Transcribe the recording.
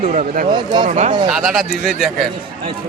দৌড়াবে দেখো, কোনো না। সাদাটা দিবে দেখেন।